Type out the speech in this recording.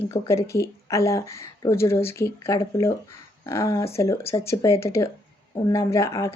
ఇంకొకరికి అలా రోజు రోజుకి కడుపులో అసలు చచ్చిపోయేటట్టు ఉన్నాంరా.